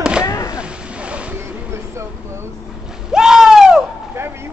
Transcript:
Yeah! Dude, he was so close. Woo! Trevor, you.